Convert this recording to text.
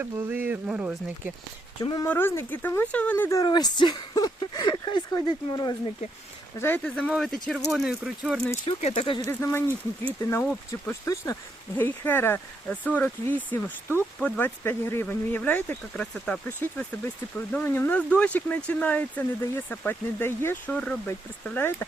Були морозники. Чому морозники? Тому що вони дорожчі. Хай сходять морозники. Бажаєте замовити червону ікру чорної щуки, а також різноманітні квіти на опт чи поштучно. Гейхера 48 штук по 25 гривень. Уявляєте, яка красота? Пишіть в особисті повідомлення. У нас дощик починається, не дає сапати, не дає, що робити. Представляєте?